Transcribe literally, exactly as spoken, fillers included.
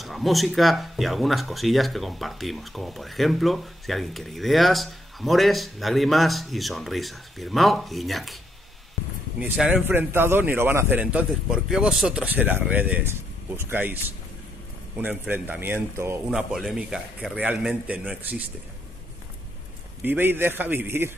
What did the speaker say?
La música y algunas cosillas que compartimos, como por ejemplo, si alguien quiere ideas, amores, lágrimas y sonrisas. Firmao Iñaki. Ni se han enfrentado ni lo van a hacer. Entonces, ¿por qué vosotros en las redes buscáis un enfrentamiento, una polémica que realmente no existe? Vive y deja vivir.